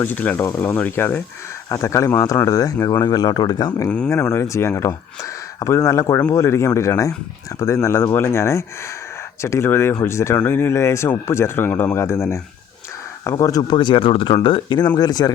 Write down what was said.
ഒഴിച്ചിട്ടില്ല കേട്ടോ. വെള്ളമൊന്നും ഒഴിക്കാതെ ആ തക്കാളി മാത്രമാണ് എടുത്തത്. നിങ്ങൾക്ക് വേണമെങ്കിൽ വെള്ളമായിട്ട് കൊടുക്കാം, എങ്ങനെ വേണമെങ്കിലും ചെയ്യാം കേട്ടോ. അപ്പോൾ ഇത് നല്ല കുഴമ്പ് പോലെ ഇരിക്കാൻ വേണ്ടിയിട്ടാണേ. അപ്പോൾ ഇത് നല്ലതുപോലെ ഞാൻ ചട്ടിയിൽ ഒഴിച്ച് സെറ്റുണ്ട്. ഇനി ലേശം ഉപ്പ് ചേർത്ത് കേട്ടോ നമുക്ക് ആദ്യം തന്നെ. അപ്പോൾ കുറച്ച് ഉപ്പൊക്കെ ചേർത്ത് കൊടുത്തിട്ടുണ്ട്. ഇനി നമുക്കിതിൽ ചേർക്കാൻ